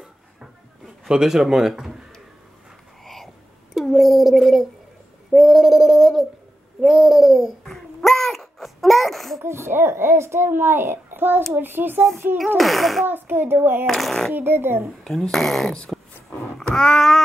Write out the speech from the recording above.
خذ اشرب مويه. Because it's still my password. She said she took the passcode away and she didn't. Can you stop this?